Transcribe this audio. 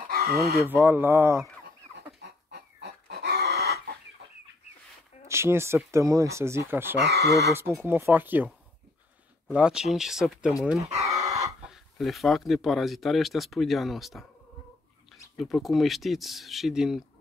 Undeva la 5 săptămâni, să zic așa, eu vă spun cum o fac eu. La 5 săptămâni le fac deparazitare ăștia spui de anul ăsta. După cum îi știți și din